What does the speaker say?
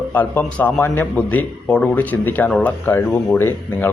അല്പം സാമാന്യ ബുദ്ധിയോടുകൂടി ചിന്തിക്കാനുള്ള കഴിവും കൂടി നിങ്ങൾ.